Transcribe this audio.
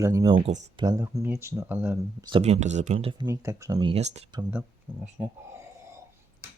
Nie miało go w planach mieć, no ale zrobiłem to, zrobiłem ten filmik, tak przynajmniej jest, prawda? Właśnie.